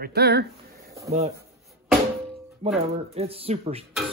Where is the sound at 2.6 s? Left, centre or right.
Centre.